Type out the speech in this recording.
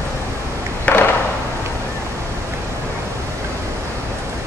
(no speech)